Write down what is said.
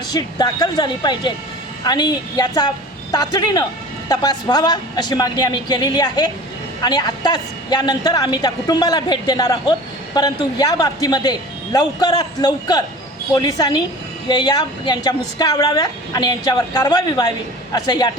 Chargesheet दाखल झाली पाहिजे आणि याचा तातडीनं तपास व्हावा अशी मागणी आम्ही केलेली आहे. आणि आत्ताच यानंतर आम्ही त्या कुटुंबाला भेट देणार आहोत, परंतु या बाबतीमध्ये लवकरात लवकर पोलिसांनी यांच्या मुसक्या आवळाव्यात आणि यांच्यावर कारवाई व्हावी असं या.